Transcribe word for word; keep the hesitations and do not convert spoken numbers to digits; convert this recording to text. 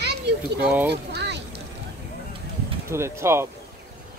To go to the top.